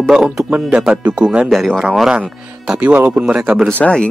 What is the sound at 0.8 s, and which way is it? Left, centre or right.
Speech, centre.